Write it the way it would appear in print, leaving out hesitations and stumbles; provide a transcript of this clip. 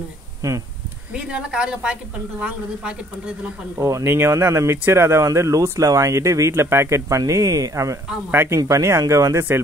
மீதி நல்லா காலையில் பாக்கெட் பண்ணுறது, வாங்குறது, பாக்கெட் பண்ணுறது, இதெல்லாம் பண்ணுறது. ஓ, நீங்கள் வந்து அந்த மிச்சர் அதை வந்து லூஸில் வாங்கிட்டு வீட்டில் பேக்கெட் பண்ணி பேக்கிங் பண்ணி அங்கே வந்து சேல்.